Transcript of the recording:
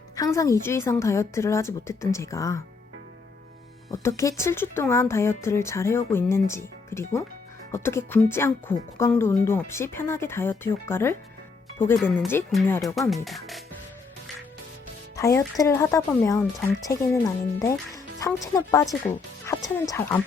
항상 2주 이상 다이어트를 하지 못했던 제가 어떻게 7주 동안 다이어트를 잘 해오고 있는지, 그리고 어떻게 굶지 않고 고강도 운동 없이 편하게 다이어트 효과를 보게 됐는지 공유하려고 합니다. 다이어트를 하다 보면 정체기는 아닌데 상체는 빠지고 하체는 잘 안